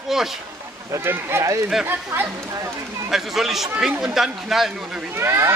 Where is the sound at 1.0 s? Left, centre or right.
Right.